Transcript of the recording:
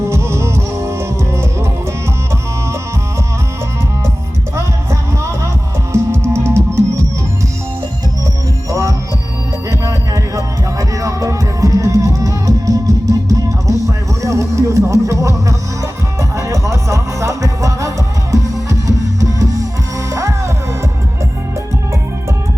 เอ้ยสั่งน้องครับ เพราะว่า ทีมงานใหญ่ครับอยากให้พี่น้องเบิ้งเต็มที่ ถ้าผมไปผมเดียวผมอยู่2 ชั่วโมงครับ อันนี้ขอสองสามเพลงพอครับ เฮ้ย